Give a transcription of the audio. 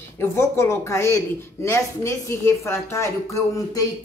Eu vou colocar ele nesse refratário que eu untei.